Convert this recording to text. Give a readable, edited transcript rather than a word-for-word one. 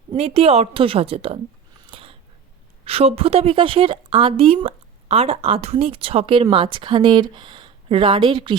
নীতি অর্থ সচেতন। সভ্যতা বিকাশের আদিম আর আধুনিক ছকের মাঝখানের রাঢ়ের।